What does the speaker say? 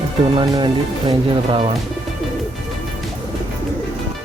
ടൂർണമെൻറ്റിന് വേണ്ടി ട്രെയിൻ ചെയ്ത പ്രാവാണ്.